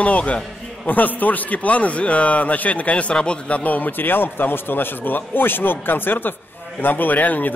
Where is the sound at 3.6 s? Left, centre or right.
Left.